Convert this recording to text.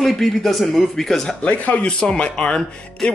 Hopefully BB doesn't move because like how you saw my arm, it